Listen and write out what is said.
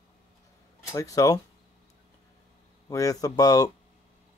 Like so. With about